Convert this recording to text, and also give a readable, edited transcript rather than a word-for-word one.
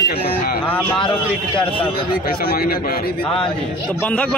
करता था? हाँ, मारो पीट करता था पैसा मांगने पर। हाँ जी। तो बंधक।